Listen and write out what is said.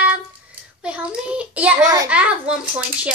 Wait, how many? Yeah, I have 1 point. She